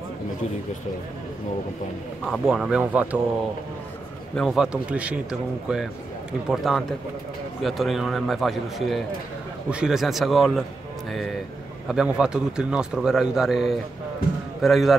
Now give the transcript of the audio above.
Come giudichi questo nuovo compagno? Ah, buono, abbiamo fatto un clean sheet comunque importante. Qui a Torino non è mai facile uscire senza gol. E abbiamo fatto tutto il nostro per aiutare.